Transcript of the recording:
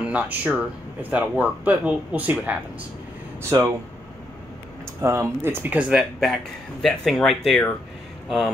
I'm not sure if that'll work, but we'll see what happens. So it's because of that thing right there.